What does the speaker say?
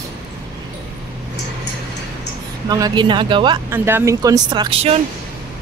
Mga ginagawa, ang daming construction.